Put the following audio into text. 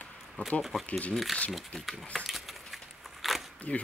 あとはパッケージにしまっていきます。よいしょ。